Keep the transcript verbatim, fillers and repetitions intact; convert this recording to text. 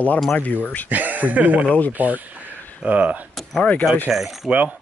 A lot of my viewers. If we blew one of those apart. Uh, All right, guys. Okay, well,